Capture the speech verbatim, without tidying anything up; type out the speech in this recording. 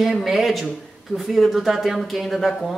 Remédio que o fígado tá tendo que ainda dar conta.